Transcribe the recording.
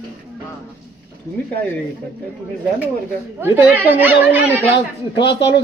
तुम्ही काय हे करताय? तुम्ही जा ना वर्गात. इथं एक पण मुलगा बोलणार नाही. क्लास क्लास चालू.